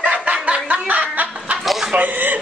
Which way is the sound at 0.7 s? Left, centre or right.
Right.